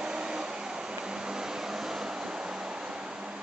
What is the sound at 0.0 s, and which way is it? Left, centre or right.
Vehicle, right.